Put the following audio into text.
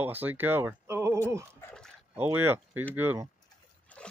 Oh, I see color. Oh. Oh yeah, he's a good one.